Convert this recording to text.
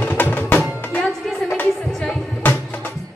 ये आज के समय की सच्चाई है।